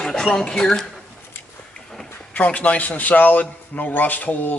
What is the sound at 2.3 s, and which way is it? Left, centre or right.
A man's voice, left.